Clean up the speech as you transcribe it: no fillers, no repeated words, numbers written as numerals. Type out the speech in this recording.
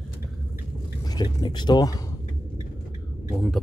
Steht nichts da. Wunderbar.